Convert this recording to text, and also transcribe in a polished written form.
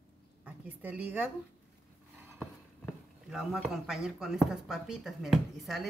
Aquí está el hígado. Lo vamos a acompañar con estas papitas, miren, y sale.